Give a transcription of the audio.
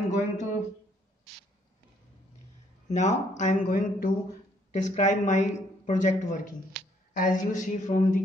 Now I am going to describe my project working. As you see from the